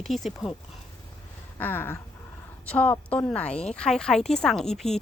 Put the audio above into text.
ที่ 16 ชอบต้นไหน ใครๆที่สั่ง EP